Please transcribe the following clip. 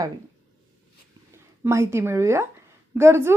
माहिती मिळूया. गरजू.